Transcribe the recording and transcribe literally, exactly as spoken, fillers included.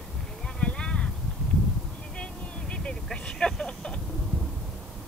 あらあら、自然に出てるかしら。